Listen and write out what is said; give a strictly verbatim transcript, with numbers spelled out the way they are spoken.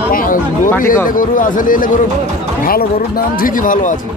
গরু গরু আসলে এলে গরু ভালো, গরুর দাম ঠিকই ভালো আছে।